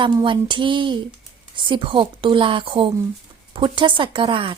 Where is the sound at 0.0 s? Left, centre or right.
Centre.